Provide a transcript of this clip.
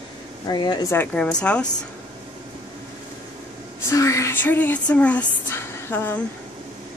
Aria is at Grandma's house. So we're gonna try to get some rest.